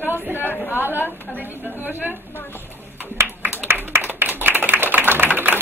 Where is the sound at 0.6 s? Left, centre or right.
Left.